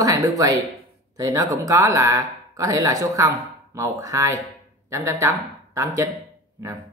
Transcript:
Hàng đơn vị thì nó cũng có là có thể là số 0, 1, 2 chấm chấm chấm 8 9.